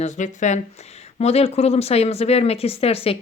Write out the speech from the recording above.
Lütfen. Model kurulum sayımızı vermek istersek.